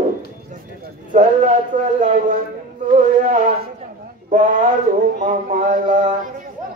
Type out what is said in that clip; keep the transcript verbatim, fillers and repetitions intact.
चला चला वंदुया बाळू मामाला.